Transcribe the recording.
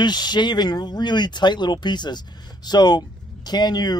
Just shaving really tight little pieces. So can you